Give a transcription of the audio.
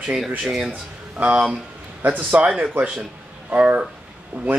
Change machines. That's a side note question. When